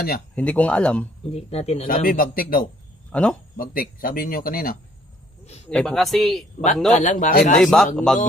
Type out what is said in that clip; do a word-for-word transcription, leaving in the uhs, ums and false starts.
Niya? Hindi ko nga alam. Hindi natin alam. Sabi bagtik daw. Ano? Bagtik. Sabi niyo kanina. Di ba kasi bagnot? Baka lang, baka. Hindi, bak, bag.